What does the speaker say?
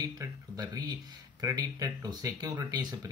Credited to securities.